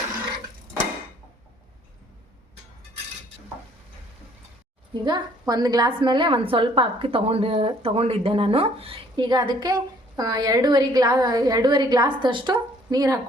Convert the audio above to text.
ಈಗ ಒಂದು ಗ್ಲಾಸ್ ಮೇಲೆ ಒಂದು ಸ್ವಲ್ಪ ಅಕ್ಕಿ ತೊಗೊಂಡಿದ್ದೆ ನಾನು. ಈಗ ಅದಕ್ಕೆ 2.5 ಗ್ಲಾಸ್ದಷ್ಟು ನೀರು.